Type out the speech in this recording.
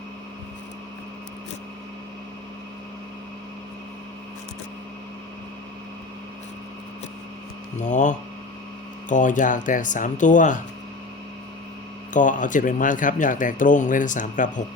เนาะ ก็อยากแตก 3 ตัว ก็เอา7ไปมาครับอยากแตกตรงเล่น3กับ6